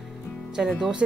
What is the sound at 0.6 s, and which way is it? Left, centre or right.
Speech, centre.